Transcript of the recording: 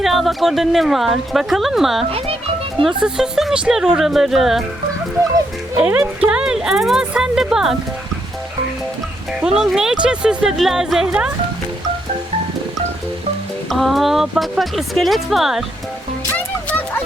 Zehra bak orada ne var? Bakalım mı? Evet. Nasıl süslemişler oraları? Evet gel Ervan sen de bak. Bunu ne için süslediler Zehra? Aa bak bak iskelet var. Anne bak.